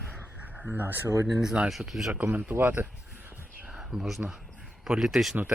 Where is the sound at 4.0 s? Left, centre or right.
Centre.